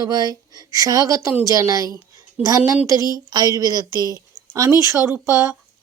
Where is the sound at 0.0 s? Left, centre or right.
Right.